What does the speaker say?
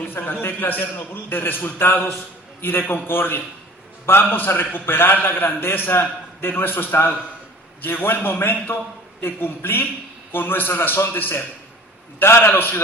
Zacatecas de resultados y de concordia. Vamos a recuperar la grandeza de nuestro estado. Llegó el momento de cumplir con nuestra razón de ser, dar a los ciudadanos.